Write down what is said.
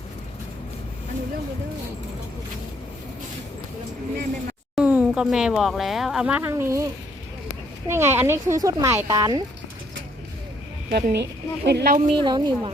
อันนี้เรื่องไปเด้อ แม่ไม่มา ก็แม่บอกแล้ว เอามาทางนี้ นี่ไง อันนี้คือชุดใหม่กัน แบบนี้เฮ้ยเรามีแล้วนี่หว่า